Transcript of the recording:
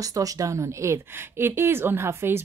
Touched down on earth. It is on her Facebook.